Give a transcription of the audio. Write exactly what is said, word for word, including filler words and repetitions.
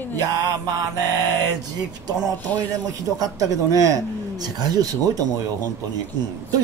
いやー、まあね、エジプトのトイレもひどかったけどね、世界中すごいと思うよ、本当に。うん。と。